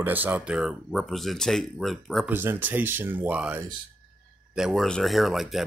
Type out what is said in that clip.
That's out there representation wise that wears their hair like that.